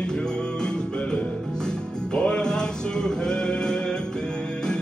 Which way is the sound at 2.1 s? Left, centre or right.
Centre.